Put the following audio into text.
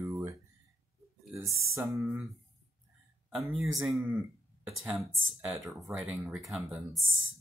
Some amusing attempts at writing recumbents.